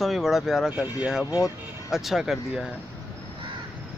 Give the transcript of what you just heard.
भी बड़ा प्यारा कर दिया है, बहुत अच्छा कर दिया है।